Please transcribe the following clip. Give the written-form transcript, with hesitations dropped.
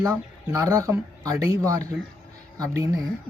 நரகம் அடைவார்கள் அப்படின்னு.